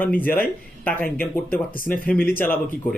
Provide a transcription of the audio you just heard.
নিজেরাই টাকা ইনকাম করতে পারতেছি না, ফ্যামিলি চালাবো কি করে?